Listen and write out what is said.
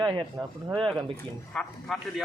เฮ็ดนะเพิ่นทยอยกันไปกิน พัดพัดเดียว